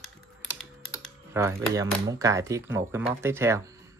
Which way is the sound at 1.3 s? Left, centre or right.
Centre.